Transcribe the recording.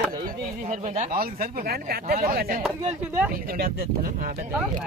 ఇది సరిపోయిందా? నాలుగు సరిపోయింది. పెద్ద.